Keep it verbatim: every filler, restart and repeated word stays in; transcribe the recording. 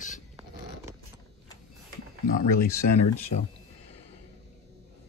Not really centered, so.